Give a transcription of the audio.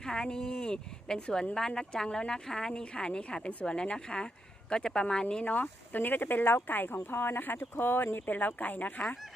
คะนี่เป็นสวนบ้านรักจังแล้วนะคะ นี่ค่ะนี่ค่ะ เป็นสวนแล้วนะคะ ก็จะประมาณนี้เนาะตรงนี้ก็จะเป็นเล้าไก่ของพ่อนะคะ ทุกคนนี่เป็นเล้าไก่นะคะ